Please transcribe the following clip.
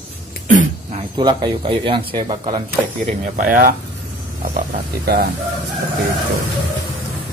Nah, itulah kayu-kayu yang saya bakalan saya kirim ya Pak ya. Bapak perhatikan seperti itu.